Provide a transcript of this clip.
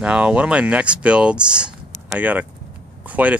Now, one of my next builds, I got quite a